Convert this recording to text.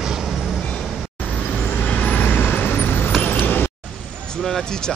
Sunana Teacher.